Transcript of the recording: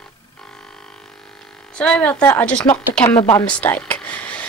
Sorry about that, I just knocked the camera by mistake.